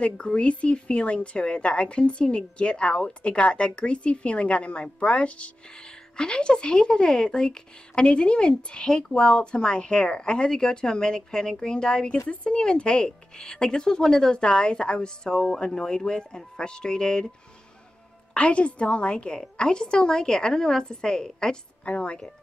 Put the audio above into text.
The greasy feeling to it that I couldn't seem to get out. It got that greasy feeling got in my brush, and I just hated it. Like, and it didn't even take well to my hair. I had to go to a Manic Panic Green dye because this didn't even take. Like, this was one of those dyes that I was so annoyed with and frustrated. I just don't like it. I just don't like it. I don't know what else to say. I don't like it.